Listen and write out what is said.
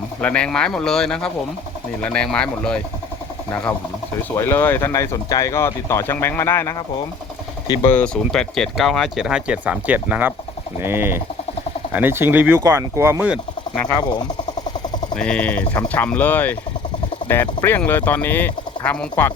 ระแนงไม้หมดเลยนะครับผมนี่ระแนงไม้หมดเลย นะครับผมสวยๆเลยท่านใดสนใจก็ติดต่อช่างแบงค์มาได้นะครับผม ที่เบอร์ 0879575737 นะครับนี่ อันนี้ชิงรีวิวก่อนกลัวมืดนะครับผม นี่ช่ำๆเลย แดดเปรี้ยงเลยตอนนี้5 โมงกว่า